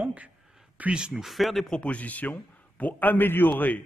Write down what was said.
Banque puisse nous faire des propositions pour améliorer.